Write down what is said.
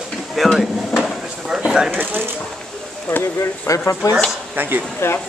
Billy. Mr. Burke, Sign a picture. Right in front, please. Thank you.